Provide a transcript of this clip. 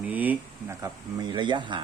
นี้นะครับมีระยะห่าง